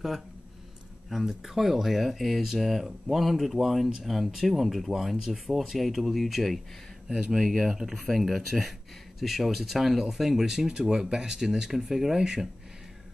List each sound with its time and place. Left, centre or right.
1.1 s speech: centre
7.1 s speech: right
7.3 s speech: centre